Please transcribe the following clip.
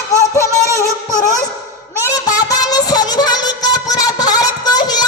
वो थे मेरे युग पुरुष। मेरे बाबा ने संविधान लिखकर पूरा भारत को हिला।